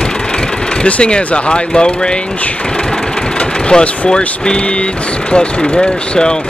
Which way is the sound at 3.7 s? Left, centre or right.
Left.